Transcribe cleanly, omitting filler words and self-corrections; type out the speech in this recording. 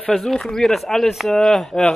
Versuchen wir das alles